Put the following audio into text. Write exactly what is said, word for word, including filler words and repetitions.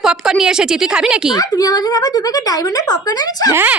Popcorn নিয়ে এসেছি, তুই খাবি নাকি? তুমি আমার জন্য আবার দু প্যাকেট ডায়মন্ডের পপকর্ন এনেছো? হ্যাঁ।